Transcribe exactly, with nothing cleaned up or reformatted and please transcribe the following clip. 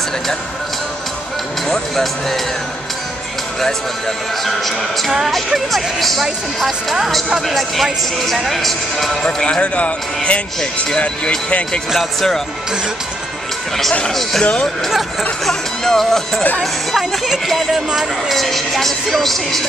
ይለኛል። More rice እወዳለሁ። Uh, I pretty much eat rice and pasta. I probably like rice a little better. Perfect. I heard uh, pancakes. You had you ate pancakes without syrup. No. No. Pancake ያለ ማር ያለ syrup.